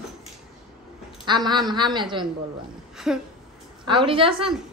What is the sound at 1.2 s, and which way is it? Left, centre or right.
A woman's voice, centre.